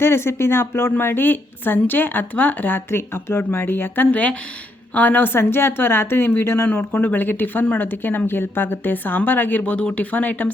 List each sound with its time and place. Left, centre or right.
0.0 s a woman's voice: left
6.7 s a woman's voice: left